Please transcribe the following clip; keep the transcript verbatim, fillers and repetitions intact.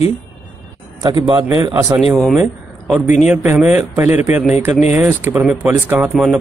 ताकि बाद में आसानी हो हमें। और बीनियर पे हमें पहले रिपेयर नहीं करनी है, इसके ऊपर हमें पॉलिश का हाथ मारना।